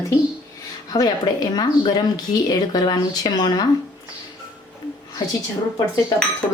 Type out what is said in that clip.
નથી. હવે આપણે એમાં ગરમ ઘી એડ કરવાનું છે મણમાં. હજી જરૂર પડશે તો આપણે થોડું.